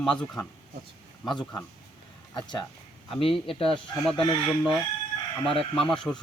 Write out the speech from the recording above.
মাজু খান। আচ্ছা। মাজু খান। আচ্ছা, আমি এটা সমাধানের জন্য আমার এক মামা শ্বশুর।